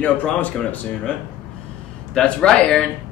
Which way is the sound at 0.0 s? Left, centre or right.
Left.